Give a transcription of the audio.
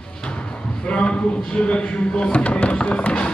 Franków, Grzybek, Ziółkowski, Bieniaszewski,